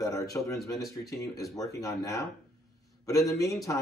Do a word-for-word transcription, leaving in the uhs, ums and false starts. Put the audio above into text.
That our children's ministry team is working on now. But in the meantime,